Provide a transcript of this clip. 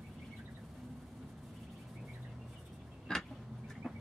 (no speech)